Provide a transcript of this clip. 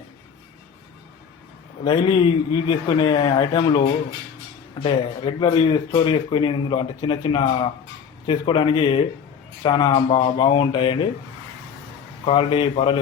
Daily use చేసుకునే ఐటెంలు, అంటే రెగ్యులర్ స్టోర్ చేసుకునే ఇందులో, అంటే చిన్న చిన్న చేసుకోవడానికి చాలా బాగుంటాయండి. క్వాలిటీ పర్వాలేదు.